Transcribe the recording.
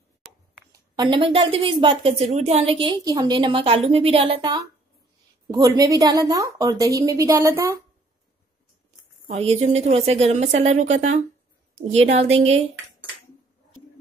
और नमक डालते हुए इस बात का जरूर ध्यान रखिए कि हमने नमक आलू में भी डाला था, घोल में भी डाला था और दही में भी डाला था। और ये जो हमने थोड़ा सा गरम मसाला रोका था ये डाल देंगे।